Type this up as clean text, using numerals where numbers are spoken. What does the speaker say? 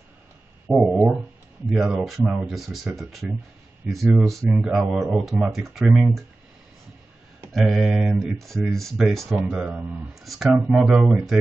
Or the other option, I will just reset the trim, is using our automatic trimming, and it is based on the scanned model. It